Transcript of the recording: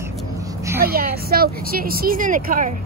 Oh yeah, so she's in the car.